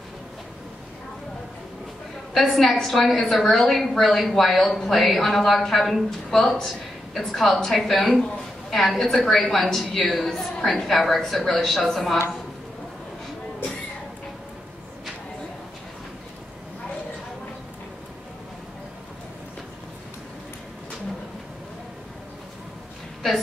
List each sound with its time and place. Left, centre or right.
2.3 s a woman's voice: centre